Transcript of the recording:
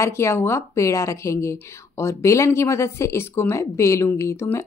किया हुआ पेड़ा रखेंगे और बेलन की मदद से इसको मैं बेलूंगी। तो मैं